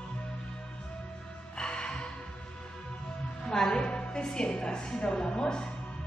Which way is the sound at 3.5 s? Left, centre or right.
Centre.